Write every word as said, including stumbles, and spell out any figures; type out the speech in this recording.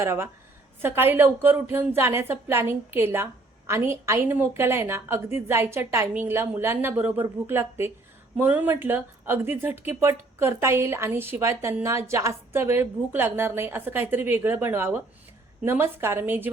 करावा. सकाळी लवकर उठून जाण्याचा प्लॅनिंग केला आणि ऐन मोक्याला आहे ना, अगदी जायच्या टायमिंगला मुलांना बरोबर भूक लागते, म्हणून म्हटलं अगदी झटकीपट करता येईल आणि शिवाय त्यांना जास्त वेळ भूक लागणार नाही असं काहीतरी वेगळं बनवावं. नमस्कार, मेजवानी.